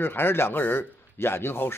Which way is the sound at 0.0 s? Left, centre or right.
Left.